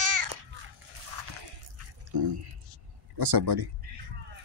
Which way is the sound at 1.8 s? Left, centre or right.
Right.